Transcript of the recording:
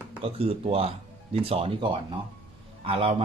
ก็คือตัวดินสอนี้ก่อนเนาะเรามา